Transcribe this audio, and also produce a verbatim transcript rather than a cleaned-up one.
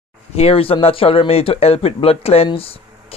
Here is a natural remedy to help with blood cleanse.